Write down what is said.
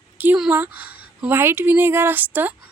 किंवा white vinegar असतं.